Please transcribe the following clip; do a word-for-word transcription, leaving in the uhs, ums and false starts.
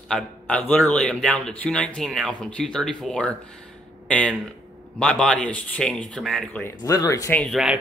I, I literally am down to two nineteen now from two thirty-four, and my body has changed dramatically. It literally changed dramatically.